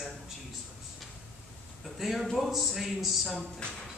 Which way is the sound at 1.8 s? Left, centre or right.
Centre.